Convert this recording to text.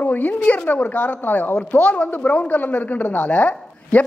ஒரு இந்தியர்ன்ற ஒரு காரணத்தினால, அவர் தோல் வந்து பிரவுன் கலர்ல இருக்குன்றதுனால.